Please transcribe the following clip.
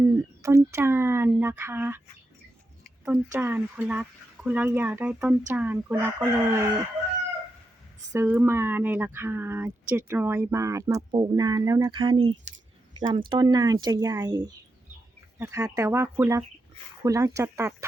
ต้นจานนะคะ ต้นจานคุณรักอยากได้ต้นจานคุณรักก็เลย ซื้อมาในราคา700 บาทมาปลูกนานแล้วนะคะนี่ ลำต้นนางจะใหญ่ นะคะ แต่ว่าคุณรักจะตัด